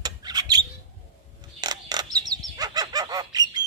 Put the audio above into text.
(no speech)